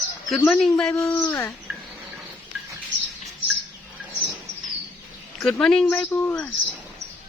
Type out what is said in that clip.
Good morning ใบบัว Good morning ใบบัว.